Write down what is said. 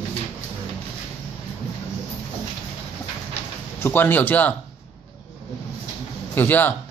Chú Quân hiểu chưa? Hiểu chưa?